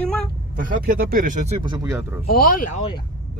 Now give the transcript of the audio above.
Τα χάπια τα πήρες, έτσι, που είσαι ο γιατρός; Όλα, όλα.